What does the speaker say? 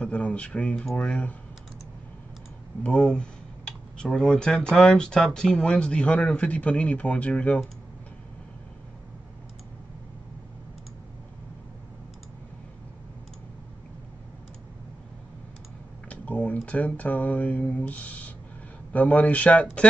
Put that on the screen for you. Boom. So we're going 10 times. Top team wins the 150 Panini points. Here we go. Going 10 times. The money shot.